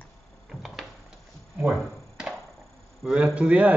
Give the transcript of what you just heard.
Bueno, voy a estudiar.